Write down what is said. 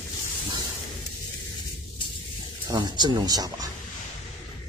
看到没？正中下巴。